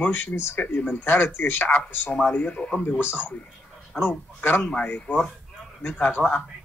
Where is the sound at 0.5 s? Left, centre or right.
Left.